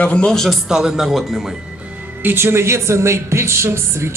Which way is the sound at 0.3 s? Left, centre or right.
Centre.